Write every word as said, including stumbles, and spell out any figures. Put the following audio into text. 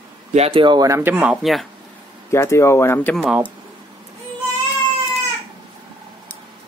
Ratio là năm chấm một nha. Ratio là năm chấm một.